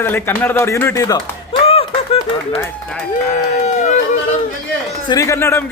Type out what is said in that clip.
ಕನ್ನಡದವ್ರ unity ಇದು. ಸಿರಿಗನ್ನಡಂ.